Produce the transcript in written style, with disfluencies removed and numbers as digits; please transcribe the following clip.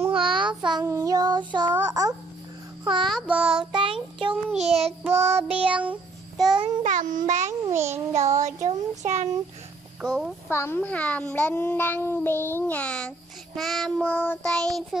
Hóa phần vô số ức, hóa Bồ Tát chúng diệt vô biên, tướng tâm bán nguyện độ chúng sanh, cửu phẩm hàm linh đăng bi ngàn. Nam mô Tây Phương.